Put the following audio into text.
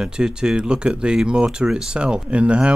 To look at the motor itself. In the